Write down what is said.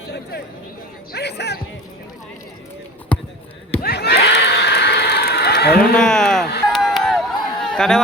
হলো না। কাটা।